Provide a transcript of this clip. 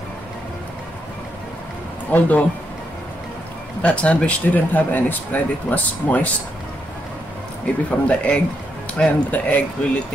Although that sandwich didn't have any spread, it was moist. Maybe from the egg, and the egg really